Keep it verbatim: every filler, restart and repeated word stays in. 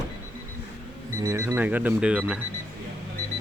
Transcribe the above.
นี่ข้างในก็เดิมๆนะ